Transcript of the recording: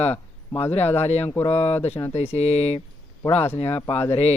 माधुर्या झाले अंकुर दक्षिण तैसे पुढा स्नेह पाझरे.